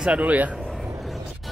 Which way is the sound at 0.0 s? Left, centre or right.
Right.